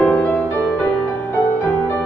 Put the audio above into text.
(no speech)